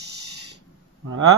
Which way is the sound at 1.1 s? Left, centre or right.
Right.